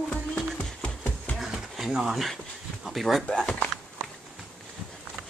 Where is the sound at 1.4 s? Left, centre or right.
Centre.